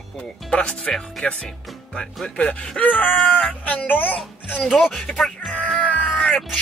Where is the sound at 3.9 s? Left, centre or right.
Left.